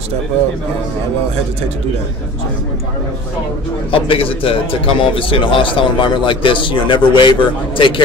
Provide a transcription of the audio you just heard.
Step up, I won't hesitate to do that. So. How big is it to come obviously in a hostile environment like this? You know, never waver, take care.